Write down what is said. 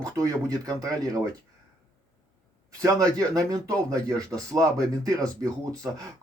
Кто ее будет контролировать? Вся на ментов надежда слабая, менты разбегутся.